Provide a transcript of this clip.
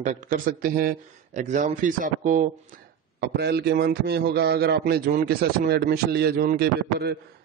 कर सकते हैं। एग्ज़ाम फीस आपको अप्रैल के मंथ में होगा। अगर आपने जून के सेशन में एडमिशन लिया, जून के पेपर।